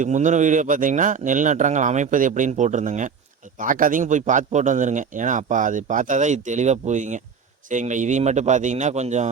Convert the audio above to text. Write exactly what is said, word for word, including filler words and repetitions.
இதுக்கு முந்தின வீடியோ பார்த்தீங்கன்னா நெல் நட்டுறாங்கள் அமைப்பது எப்படின்னு போட்டிருந்தேங்க. அது பார்க்காதீங்க, போய் பார்த்து போட்டு வந்துருங்க. ஏன்னா அப்போ அது பார்த்தா தான் இது தெளிவாக புரியுங்க. சரிங்களா? இதையும் மட்டும் பார்த்தீங்கன்னா கொஞ்சம்.